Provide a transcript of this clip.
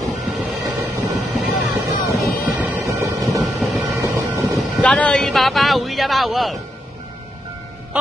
321885 1加852。